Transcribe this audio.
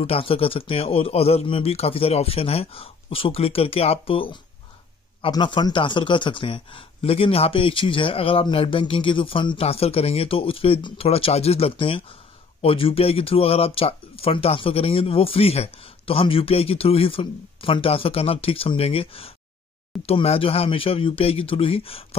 Transfer कर सकते हैं और अदर में भी काफ़ी सारे ऑप्शन हैं, उसको क्लिक करके आप अपना फंड ट्रांसफ़र कर सकते हैं। लेकिन यहाँ पे एक चीज़ है, अगर आप नेट बैंकिंग के through fund transfer करेंगे तो उस पर थोड़ा चार्जेस लगते हैं और यूपीआई के थ्रू अगर आप फंड ट्रांसफ़र करेंगे तो वो फ्री है। तो हम यूपीआई के थ्रू ही फंड ट्रांसफ़र करना ठीक समझेंगे। तो मैं जो है हमेशा यूपीआई के थ्रू ही।